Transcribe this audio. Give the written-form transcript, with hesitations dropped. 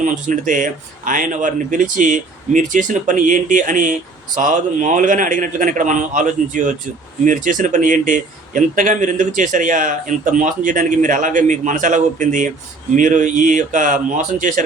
మనం చూసినట్లయితే ఆయన వారిని పిలిచి మీరు చేసిన పని ఏంటి అని సాధు మామూలుగానే అడిగినట్లుగానే ఇక్కడ మనం ఆలోచించవచ్చు. మీరు చేసిన పని ఏంటి, ఎంతగా మీరు ఎందుకు చేశారయ్యా, ఎంత మోసం చేయడానికి మీరు ఎలాగే మీకు మనసు ఎలా ఒప్పింది, మీరు ఈ యొక్క మోసం చేశారు.